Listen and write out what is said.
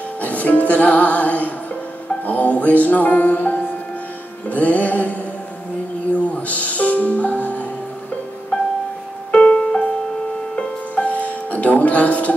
I think that I've always known there in your smile. I don't have to.